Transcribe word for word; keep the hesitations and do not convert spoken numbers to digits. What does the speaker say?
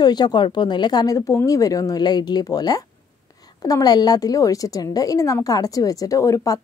ഒഴിച്ചാൽ കുഴപ്പമൊന്നുമില്ല, കാരണം ഇത് പൊങ്ങി വരുമൊന്നുമില്ല ഇഡ്ഡലി പോലെ. അപ്പോൾ നമ്മളെല്ലാത്തിലും ഒഴിച്ചിട്ടുണ്ട്. ഇനി നമുക്ക് അടച്ചു വെച്ചിട്ട് ഒരു പത്ത്